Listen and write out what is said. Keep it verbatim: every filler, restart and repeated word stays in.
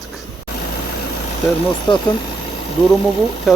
Termostatın durumu bu.